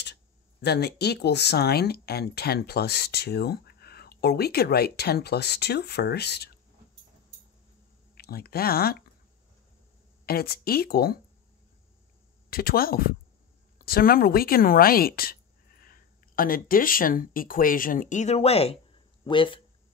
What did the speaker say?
Then the equal sign and 10 plus 2. Or we could write 10 plus 2 first, like that, and it's equal to 12. So remember, we can write an addition equation either way with